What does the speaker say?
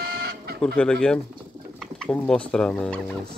Kurkalarga ham tuxum bostiramiz.